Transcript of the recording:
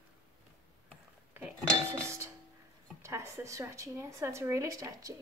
Okay, let's just test the stretchiness. That's really stretchy.